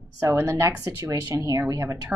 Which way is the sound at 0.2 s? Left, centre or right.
Right.